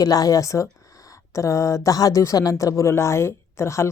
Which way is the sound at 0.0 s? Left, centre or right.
Left.